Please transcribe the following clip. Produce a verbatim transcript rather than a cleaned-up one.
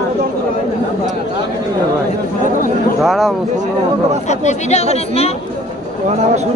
দাঁড়াও সুন্দর মতো।